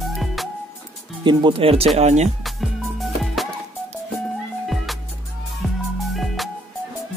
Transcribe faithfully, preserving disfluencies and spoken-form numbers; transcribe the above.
Input R C A-nya.